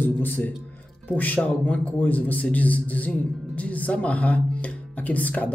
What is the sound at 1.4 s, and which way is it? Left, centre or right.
Speech, left.